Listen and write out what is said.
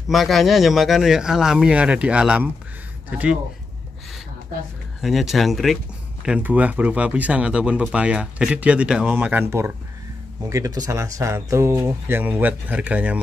Makannya hanya makan yang alami yang ada di alam. Jadi hanya jangkrik dan buah berupa pisang ataupun pepaya. Jadi dia tidak mau makan pur. Mungkin itu salah satu yang membuat harganya.